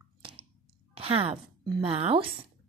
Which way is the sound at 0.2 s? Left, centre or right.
Right.